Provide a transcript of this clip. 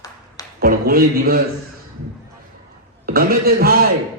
પણ કોઈ દિવસ ગમે તે થાય.